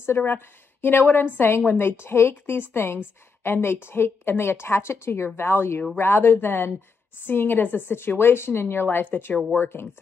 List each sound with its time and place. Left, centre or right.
0.2 s a woman's voice: left
8.8 s a woman's voice: left